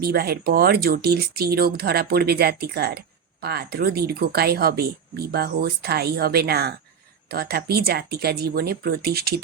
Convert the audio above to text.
বিবাহের পর জটিল স্ত্রীরোগ ধরা পড়বে জাতিকার। পাত্র দীর্ঘকায় হবে, বিবাহ স্থায়ী হবে না। তথাপি জাতিকা জীবনে প্রতিষ্ঠিত।